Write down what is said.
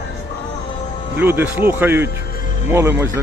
Люди слухають, молимось за.